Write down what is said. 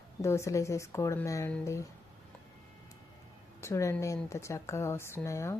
దోశలు వేసేసుకోవడమే అండి. చూడండి ఎంత చక్కగా వస్తున్నాయో.